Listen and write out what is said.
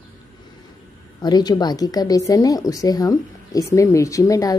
और ये जो बाकी का बेसन है उसे हम इसमें मिर्ची में डाल।